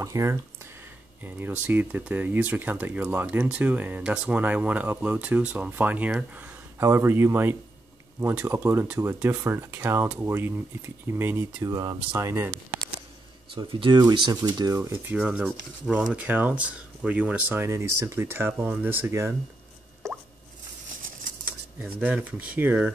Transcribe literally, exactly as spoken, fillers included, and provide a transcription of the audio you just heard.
Here, and you'll see that the user account that you're logged into, and that's the one I want to upload to, so I'm fine here. However, you might want to upload into a different account, or you, if you may need to um, sign in. So if you do, we simply do, if you're on the wrong account or you want to sign in, you simply tap on this again, and then from here